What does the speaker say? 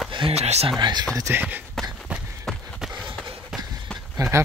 There's our sunrise for the day.